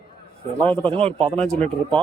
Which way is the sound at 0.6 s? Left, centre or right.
Centre.